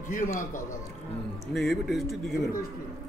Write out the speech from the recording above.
घी मारता ज़्यादा। नहीं, ये भी टेस्टी दिखे मेरे को। टेस्टी।